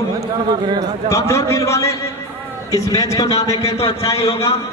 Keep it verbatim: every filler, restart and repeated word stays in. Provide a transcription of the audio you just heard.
कमजोर दिल वाले इस मैच को ना देखें तो अच्छा ही होगा।